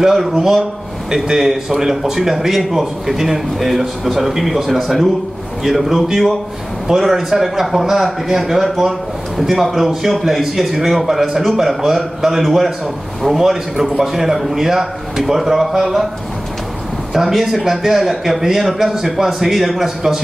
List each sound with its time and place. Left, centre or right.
0.0 s a man's voice: centre
17.1 s a man's voice: centre